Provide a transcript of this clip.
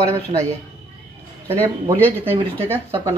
बारे में सुनाइए। चलिए बोलिए, जितने भी डिस्ट्रिक्ट है सबका।